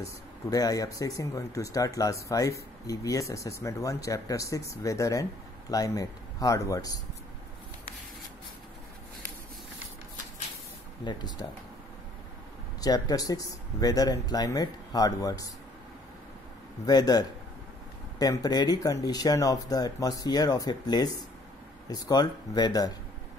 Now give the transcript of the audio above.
Today I, Abhishek Singh, going to start class 5 EVS Assessment 1 Chapter 6 Weather and Climate Hard Words. Let us start. Chapter 6 Weather and Climate Hard Words. Weather. Temporary condition of the atmosphere of a place is called weather.